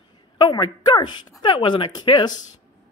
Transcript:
Oh my gosh, that wasn't a kiss.